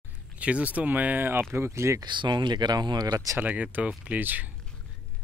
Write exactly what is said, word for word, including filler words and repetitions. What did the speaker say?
जी दोस्तों, मैं आप लोगों के लिए एक सॉन्ग लेकर आया हूँ, अगर अच्छा लगे तो प्लीज़।